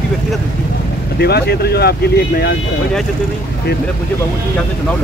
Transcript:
व्यक्तिगत रुचि। देवास क्षेत्र जो है आपके लिए एक नया कोई नया क्षेत्र नहीं, मेरे पूज्य बाबू जी यहाँ से चुनाव।